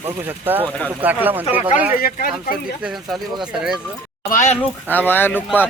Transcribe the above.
बघू शकता, तो काटला म्हणते बघा. आमचं डिस्कशन चालू आहे बघा सगळ्याच. हा बाया लुक पा.